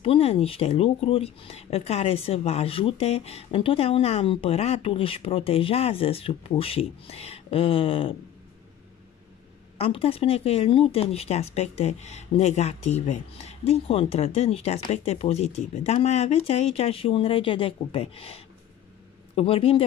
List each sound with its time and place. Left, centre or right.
0.0 s speech: left
9.8 s speech: left